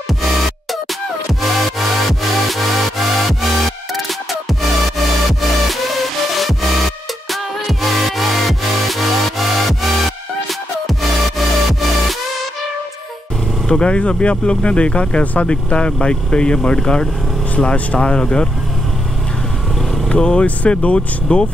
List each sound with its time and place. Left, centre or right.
1.4 s music: centre
13.7 s speech: left
20.1 s speech: left
20.4 s speech: left